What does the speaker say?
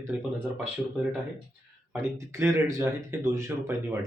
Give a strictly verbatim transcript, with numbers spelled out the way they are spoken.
त्रेपन्न हजार पाचशे रुपये रेट आहे आणि तिथले रेट जे आहेत हे दोनशे रुपयांनी वाढले.